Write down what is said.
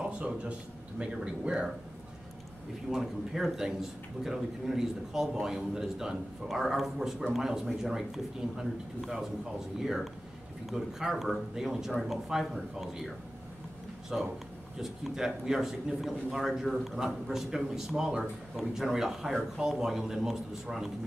Also, just to make everybody aware, if you want to compare things, look at other communities, the call volume that is done. For our 4 square miles may generate 1,500 to 2,000 calls a year. If you go to Carver, they only generate about 500 calls a year. So just keep that, we are significantly larger, or not, we're significantly smaller, but we generate a higher call volume than most of the surrounding communities.